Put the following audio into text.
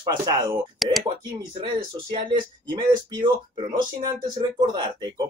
Pasado. Te dejo aquí mis redes sociales y me despido, pero no sin antes recordarte cómo